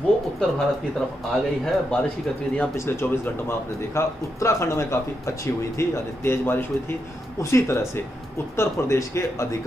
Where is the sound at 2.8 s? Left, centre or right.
Left.